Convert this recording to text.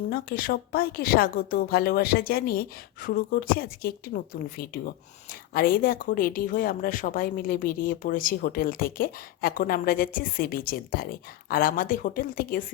নকে সবাইকে স্বাগত ভালোবাসা জানিয়ে শুরু করছি আজকে একটি নতুন ভিডিও। আর এই দেখো, রেডি হয়ে আমরা সবাই মিলে বেরিয়ে পড়েছি হোটেল থেকে। এখন আমরা যাচ্ছি সি বিচের ধারে। আর আমাদের হোটেল থেকে।